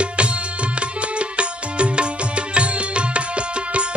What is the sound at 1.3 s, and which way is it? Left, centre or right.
Music, right.